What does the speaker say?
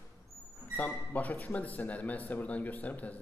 Tam başa düşmədinizsə nədir? Mən sizə buradan göstərim təzədən.